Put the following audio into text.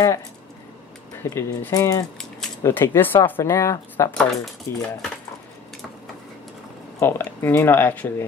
Put it in his hand. We'll take this off for now. It's not part of the oh, you know, actually,